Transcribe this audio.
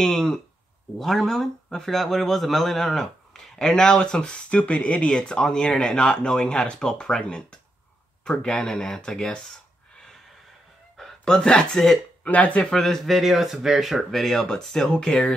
Watermelon? I forgot what it was, a melon? I don't know. And now it's some stupid idiots on the internet not knowing how to spell pregnant. Pregnant, I guess. But that's it. That's it for this video. It's a very short video, but still, who cares?